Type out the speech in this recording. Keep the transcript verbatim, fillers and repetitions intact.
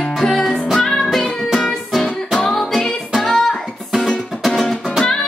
'Cause I've been nursing all these thoughts. I